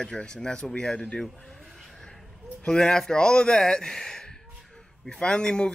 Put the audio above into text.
Address, and that's what we had to do. So then after all of that, we finally moved.